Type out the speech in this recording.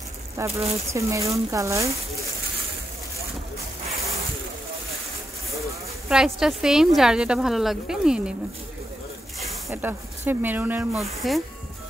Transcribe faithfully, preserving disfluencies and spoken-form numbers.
তারপরে হচ্ছে maroon colour. প্রাইসটা সেম, যার যেটা ভালো লাগবে নিয়ে নেবেন। এটা হচ্ছে মেরুনের মধ্যে।